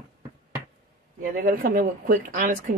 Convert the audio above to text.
Yeah, they're going to come in with quick, honest communication.